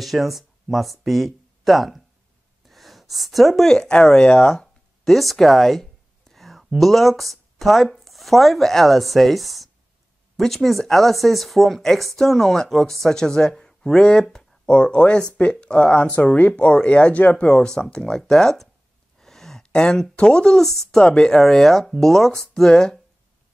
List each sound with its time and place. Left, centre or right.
0.0 s speech: centre
2.7 s a sound: centre
6.8 s speech: centre
19.1 s a sound: centre
19.6 s speech: centre
21.0 s speech: centre